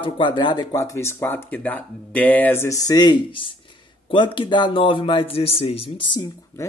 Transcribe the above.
Ao quadrado é 4 vezes 4, que dá 16. Quanto que dá 9 mais 16? 25, né?